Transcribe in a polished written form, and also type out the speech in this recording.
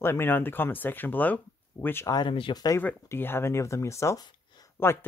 Let me know in the comment section below which item is your favorite. Do you have any of them yourself? Like the